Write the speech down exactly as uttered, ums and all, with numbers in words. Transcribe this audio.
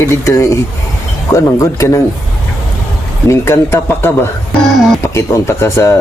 Dito ni kuan man gud kanang ning kanta pa ka ba? Pakit-on ta ka sa.